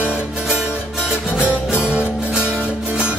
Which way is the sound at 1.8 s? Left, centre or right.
Centre.